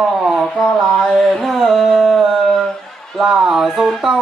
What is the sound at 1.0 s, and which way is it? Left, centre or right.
Mantra, centre.